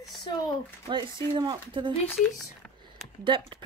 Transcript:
So let's see them up to the Reese's. Dipped.